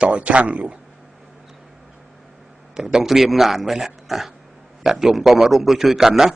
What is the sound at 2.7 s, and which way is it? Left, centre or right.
A man's voice, centre.